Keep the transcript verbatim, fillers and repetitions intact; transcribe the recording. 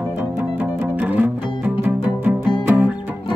(no speech)